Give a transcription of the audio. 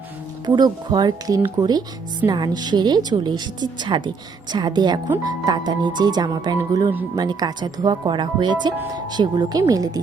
পুরো ঘর ক্লিন করে স্নান সেরে চলে এসেছি ছাদে। ছাদে এখন তাতানে যে জামা প্যান্টগুলো মানে কাচা ধোয়া করা হয়েছে সেগুলোকে মেলে দিচ্ছি।